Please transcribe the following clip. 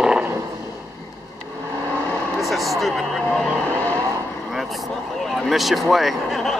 This is stupid written all over it. That's the Mischief Way.